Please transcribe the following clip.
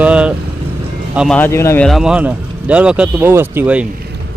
આ મહાદેવના મેળામાં હે ને દર વખત બહુ વસ્તી હોય એમ.